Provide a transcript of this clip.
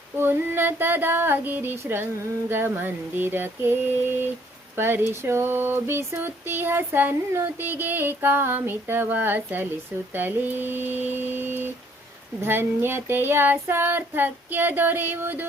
ಉನ್ನತದಾಗಿರಿ ಶೃಂಗ ಮಂದಿರಕ್ಕೆ ಪರಿಶೋಭಿಸುತ್ತಿಹ ಸನ್ನುತಿಗೆ ಕಾಮಿತವ ಸಲ್ಲಿಸುತ್ತಲೇ ಧನ್ಯತೆಯ ಸಾರ್ಥಕ್ಯ ದೊರೆಯುವುದು.